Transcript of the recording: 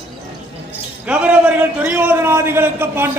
கௌரவர்கள் துரியோதனாதிகளுக்கு.